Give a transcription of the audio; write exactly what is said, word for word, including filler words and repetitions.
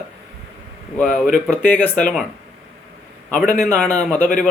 ഒരു പ്രത്യേക സ്ഥലമാണ്. അവിടെ നിന്നാണ് മതപരിവർത്തനം.